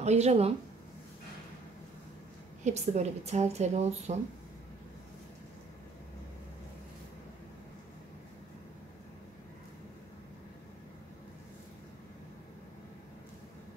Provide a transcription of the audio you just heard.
Ayıralım. Hepsi böyle bir tel tel olsun.